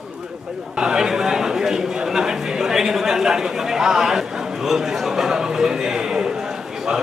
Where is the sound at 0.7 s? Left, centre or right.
Centre.